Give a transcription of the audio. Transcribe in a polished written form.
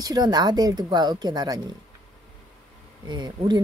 실은 아델 등과 어깨 나란히. 예, 우리는.